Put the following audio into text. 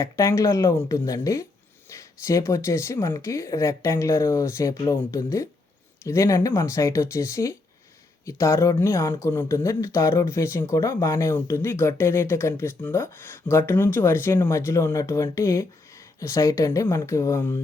రెక్టాంగులర్లో ఉంటుందండి. షేప్ వచ్చేసి మనకి రెక్టాంగులర్ షేప్లో ఉంటుంది. ఇదేనండి మన సైట్ వచ్చేసి. ఈ తార్ రోడ్ని ఆనుకుని ఉంటుంది. Tar road facing కూడా బాగానే ఉంటుంది. గట్టు ఏదైతే కనిపిస్తుందో గట్టు నుంచి వరిసేను మధ్యలో ఉన్నటువంటి సైట్ అండి. మనకి.